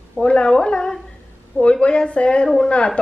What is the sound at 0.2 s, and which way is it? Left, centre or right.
A woman's voice, left.